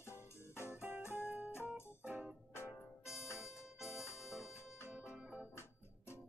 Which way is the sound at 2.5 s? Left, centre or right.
Left.